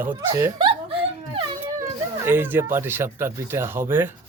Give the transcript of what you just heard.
হচ্ছে এই যে পাটিসাপটা পিঠা হবে।